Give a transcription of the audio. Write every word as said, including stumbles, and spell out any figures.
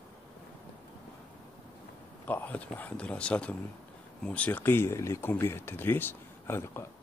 قاعات معهد دراسات الموسيقية اللي يكون بها التدريس. هذه قاعة.